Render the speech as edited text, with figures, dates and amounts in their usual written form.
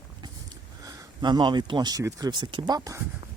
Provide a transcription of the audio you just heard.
На новій площі відкрився кебаб.